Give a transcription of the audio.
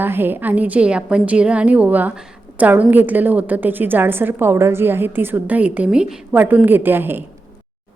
आहे आणि जे आपण जिरं आणि ओवा चाळून घेतलेलं होतं त्याची जाडसर पावडर जी आहे तीसुद्धा इथे मी वाटून घेते आहे.